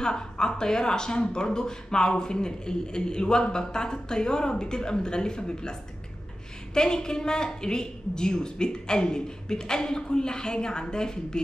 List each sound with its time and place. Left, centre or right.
0.0 s a woman's voice: left